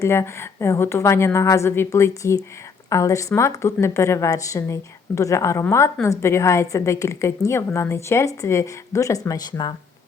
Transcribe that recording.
Для готування на газовій плиті, але ж смак тут не перевершений. Дуже ароматна, зберігається декілька днів, вона не черствіє, дуже смачна.